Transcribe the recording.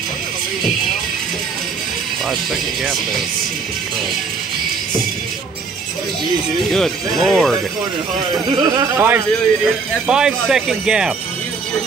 5-second gap there. Jesus Christ. Good Lord. 5 second gap.